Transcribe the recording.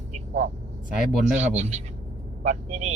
ติดพร้อม สายบนด้วยครับผม บัดที่นี่